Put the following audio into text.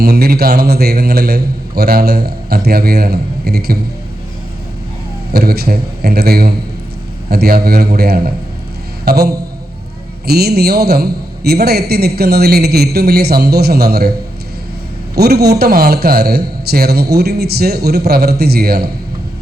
മുന്നിൽ കാണുന്ന ദൈവങ്ങളിൽ ഒരാൾ അധ്യാപികയാണ്. എനിക്കും ഒരുപക്ഷെ എന്റെ ദൈവം അധ്യാപികർ കൂടെയാണ്. അപ്പം ഈ നിയോഗം ഇവിടെ എത്തി നിൽക്കുന്നതിൽ എനിക്ക് ഏറ്റവും വലിയ സന്തോഷം എന്താണെന്നറിയോ? ഒരു കൂട്ടം ആൾക്കാർ ചേർന്ന് ഒരുമിച്ച് ഒരു പ്രവൃത്തി ചെയ്യുകയാണ്.